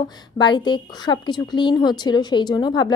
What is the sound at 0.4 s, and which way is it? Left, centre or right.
A woman's voice, centre.